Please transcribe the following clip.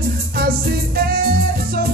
I said, hey, so.